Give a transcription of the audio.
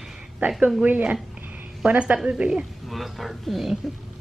Está con William. Buenas tardes, William. Buenas tardes. Sí.